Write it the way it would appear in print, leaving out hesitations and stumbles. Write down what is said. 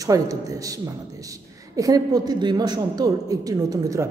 6 ঋতুর দেশ বাংলাদেশ। এখানে প্রতি 2 মাস অন্তর একটি নতুন ঋতুর।